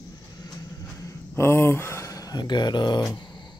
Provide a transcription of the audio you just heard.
Oh, I got